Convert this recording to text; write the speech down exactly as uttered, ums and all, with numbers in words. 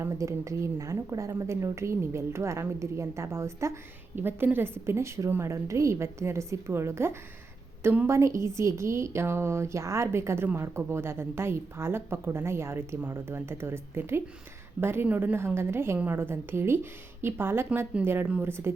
ಆರಾಮದಿರೇನ್ರಿ? ನಾನು ಕೂಡ ಆರಾಮದೇನೆ ನೋಡ್ರಿ. ನೀವೆಲ್ಲರೂ ಆರಾಮಿದ್ದೀರಿ ಅಂತ ಭಾವಿಸ್ತಾ ಇವತ್ತಿನ ರೆಸಿಪಿನ ಶುರು ಮಾಡೋಣ್ರಿ. ಇವತ್ತಿನ ರೆಸಿಪಿ ಒಳಗೆ ತುಂಬಾ ಈಸಿಯಾಗಿ ಯಾರು ಬೇಕಾದರೂ ಮಾಡ್ಕೋಬೋದಾದಂಥ ಈ ಪಾಲಕ್ ಪಕೋಡನ ಯಾವ ರೀತಿ ಮಾಡೋದು ಅಂತ ತೋರಿಸ್ತೀನಿ ರೀ. ಬರ್ರಿ ನೋಡೋಣ ಹಂಗಂದ್ರೆ ಹೆಂಗೆ ಮಾಡೋದು ಅಂಥೇಳಿ. ಈ ಪಾಲಕ್ನ ಎರಡು ಮೂರು ಸತಿ.